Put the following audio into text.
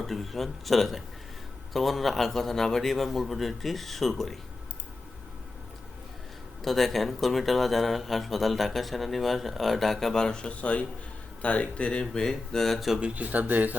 Notification চলে যায়। তো বন্ধুরা, আর কথা না বাড়িয়ে এবার মূল ভিডিওটি শুরু করি। তো দেখেন, কুর্মিটোলা জেনারেল হাসপাতাল, ঢাকা সেনানিবাস, ঢাকা 1206, তারিখ 13 মে 2024 খ্রিস্টাব্দে।